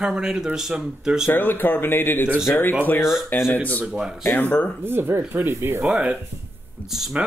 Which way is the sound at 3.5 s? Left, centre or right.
Left.